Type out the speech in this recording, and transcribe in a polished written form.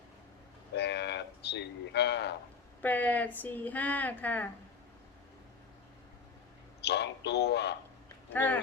845 845ค่ะ สองตัว ค่ะ